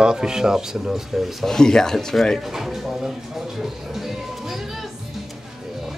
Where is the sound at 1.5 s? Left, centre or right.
Centre.